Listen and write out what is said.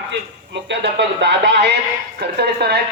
मुख्याध्यापक दादा आहेत, खरसडे सर आहेत.